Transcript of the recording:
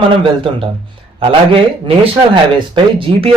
మనం వెళ్తుంటాం. అలాగే నేషనల్ హైవేస్ పై GPS.